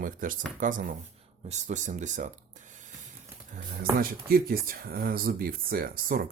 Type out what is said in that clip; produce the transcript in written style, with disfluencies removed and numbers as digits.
Їх теж це вказано. Ось 170. Значить, кількість зубів — це 40.